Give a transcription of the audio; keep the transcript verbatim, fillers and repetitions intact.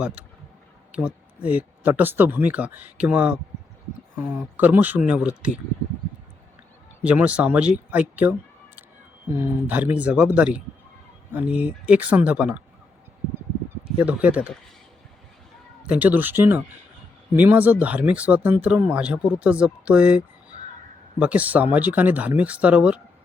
किंवा एक तटस्थ भूमिका किंवा कर्मशून्य वृत्ती, ज्यामुळे सामाजिक ऐक्य, धार्मिक जबाबदारी आणि एकसंधपणा या धोक्यात येतात. त्यांच्या दृष्टीनं मी माझं धार्मिक स्वातंत्र्य माझ्यापुरतं जपतो आहे, बाकी सामाजिक आणि धार्मिक स्तरावर.